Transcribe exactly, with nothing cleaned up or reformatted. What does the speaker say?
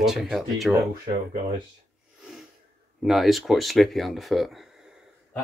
Check out the drop. Deep Level shelter, guys. No, it's quite slippy underfoot.